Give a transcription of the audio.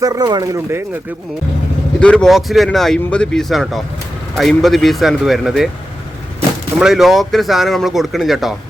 എത്ര വേണമെങ്കിലുണ്ട് നിങ്ങൾക്ക്. ഇതൊരു ബോക്സിൽ വരുന്ന 50 പീസാണ് കേട്ടോ. 50 പീസാണ് ഇത് വരുന്നത്. നമ്മൾ ലോക്കൽ സാധനം നമ്മൾ കൊടുക്കണില്ല കേട്ടോ.